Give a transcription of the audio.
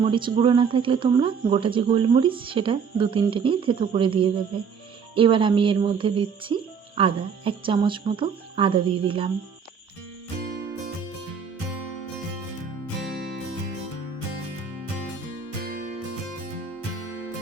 মরিচ গুঁড়ো না থাকলে তোমরা গোটা যে গোলমরিচ সেটা 2-3টে নিয়ে থেতো করে দিয়ে দেবে। এবার আমি এর মধ্যে দিচ্ছি আদা, 1 চামচ মতো আদা দিয়ে দিলাম।